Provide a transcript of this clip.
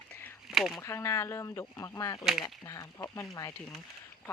ผมข้างหน้าเริ่มดกมากๆเลยแหละนะคะ เพราะมันหมายถึง